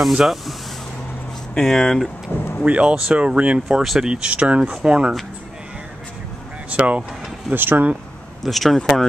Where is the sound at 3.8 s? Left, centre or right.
Centre.